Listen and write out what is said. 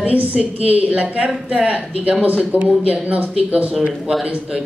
Parece que la carta, digamos, es como un diagnóstico sobre el cual estoy.